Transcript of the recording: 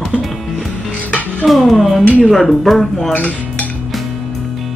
Oh, these are the burnt ones.